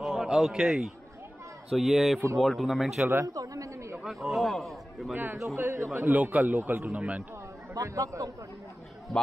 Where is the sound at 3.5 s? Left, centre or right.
Right.